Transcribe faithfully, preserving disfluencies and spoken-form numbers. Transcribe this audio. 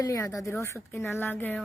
দাদির ওষুধ কিনা লাগে।